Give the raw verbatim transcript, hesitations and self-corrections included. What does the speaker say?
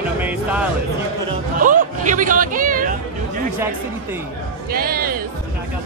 The main stylist. He put up. Ooh, here we go again. Yeah, New Jack City thing. Yes.